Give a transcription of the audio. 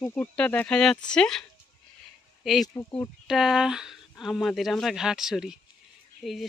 পুকুরটা দেখা যাচ্ছে, এই পুকুরটা আমাদের, আমরা ঘাট সরি। এই যে।